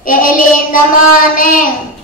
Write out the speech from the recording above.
Early in the morning.